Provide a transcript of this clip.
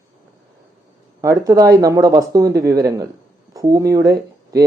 അടുത്തതായി നമ്മുടെ വസ്തുവിന്റെ വിവരങ്ങൾ. ഭൂമിയുടെ